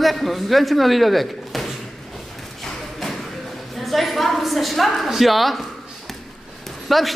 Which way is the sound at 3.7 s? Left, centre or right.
Centre.